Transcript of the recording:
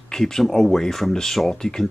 Keeps them away from the salty